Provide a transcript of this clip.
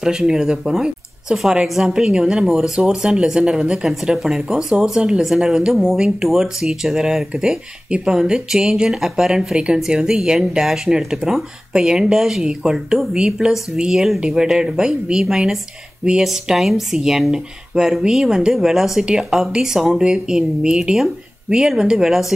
Expression எழுத போகிறோம். So for example, இங்கே வந்து நம்ம ஒரு source and listener வந்து கன்சிடர் பண்ணியிருக்கோம். Source and listener வந்து moving towards each அதராக இருக்குது. இப்போ வந்து change in apparent frequency வந்து என் டேஷ்னு எடுத்துக்கிறோம். இப்போ n dash equal to V plus VL divided by V minus VS times n, where V வந்து velocity of the sound wave in medium, VL வந்து velocity.